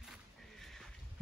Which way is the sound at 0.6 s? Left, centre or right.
Centre.